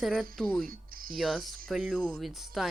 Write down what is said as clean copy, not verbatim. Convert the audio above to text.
Рятуй. Я сплю, відстань.